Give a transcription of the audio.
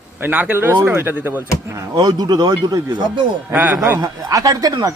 ওই নারকেল রয়েছে না, ওইটা দিতে বলছে। হ্যাঁ, ওই দুটো দাও, ওই দুটোই দিয়ে দাও। সব দেবো? হ্যাঁ, দুটো দাও, হ্যাঁ, আর কেটে না।